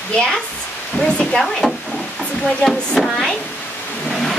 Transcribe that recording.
Yes? Where's it going? Is it going down the slide?